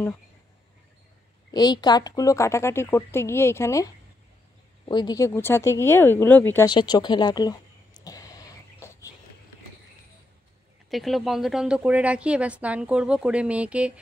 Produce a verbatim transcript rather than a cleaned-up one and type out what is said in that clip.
এই কাঠগুলো কাটাকাটি করতে গিয়ে এখানে ওইদিকে গুছাতে গিয়ে ওইগুলো বিকাশের চোখে লাগলো। এগুলো বন্ধ টন্ধ করে রাখি। এবার স্নান করব, করে মেয়েকে।